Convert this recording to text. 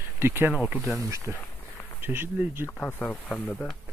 Diken otu denmiştir. Çeşitli cilt hastalıklarında da.